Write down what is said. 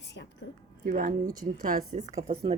Yaptım. Güvenliği için telsiz, kafasına.